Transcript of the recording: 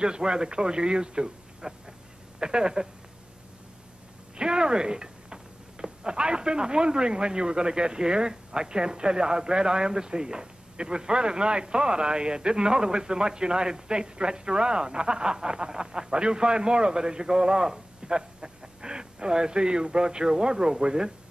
Just wear the clothes you're used to. Jerry! I've been wondering when you were going to get here. I can't tell you how glad I am to see you. It was further than I thought. I didn't know there was so much United States stretched around. Well, you'll find more of it as you go along. Well, I see you brought your wardrobe with you.